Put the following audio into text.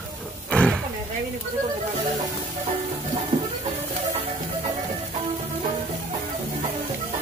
Ahí viene José con su.